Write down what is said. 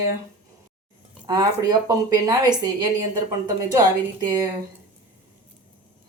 આ આપણી અપમ પેન આવે છે, એની અંદર પણ તમે જો આવી રીતે.